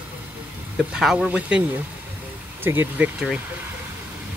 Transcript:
The power within you to get victory.